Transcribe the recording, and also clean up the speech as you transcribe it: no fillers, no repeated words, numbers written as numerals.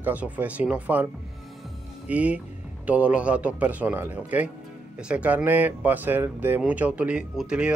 Caso fue Sinopharm, y todos los datos personales, ¿ok? Ese carnet va a ser de mucha utilidad.